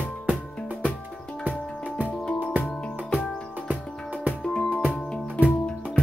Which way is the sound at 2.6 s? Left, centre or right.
Centre.